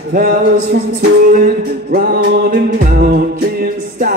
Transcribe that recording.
Propellers from twirling round and round, can't stop.